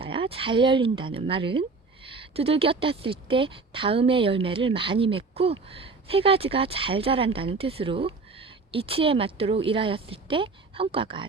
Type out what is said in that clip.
잘 열린다는 말은 두들겨 땄을 때 다음에 열매를 많이 맺고 세 가지가 잘 자란다는 뜻으로 이치에 맞도록 일하였을 때 성과가.